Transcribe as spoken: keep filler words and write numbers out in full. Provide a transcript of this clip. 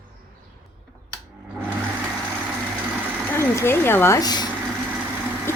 Önce yavaş.